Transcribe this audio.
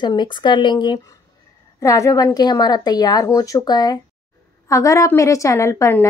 Mix कर लेंगे। राजमा बनके हमारा तैयार हो चुका है। अगर आप मेरे चैनल पर नए